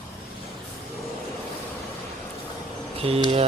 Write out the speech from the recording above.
Khi.